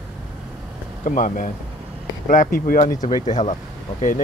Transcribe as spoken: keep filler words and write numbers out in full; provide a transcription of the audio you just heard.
Come on, man. Black people, y'all need to wake the hell up, okay?